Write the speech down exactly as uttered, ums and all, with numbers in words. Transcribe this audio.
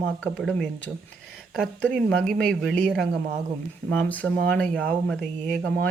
ஆக்கப்படும் என்றும். கர்த்தரின் மகிமை வெளியரங்கமாகும். மாம்சமான யாவும் அதை ஏகமாய்.